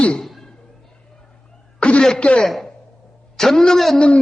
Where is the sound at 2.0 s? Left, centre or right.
Centre.